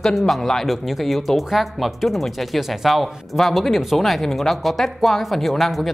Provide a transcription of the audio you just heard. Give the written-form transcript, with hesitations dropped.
Cân bằng lại được những cái yếu tố khác mà chút nữa mình sẽ chia sẻ sau. Và với cái điểm số này thì mình cũng đã có test qua cái phần hiệu năng cũng như.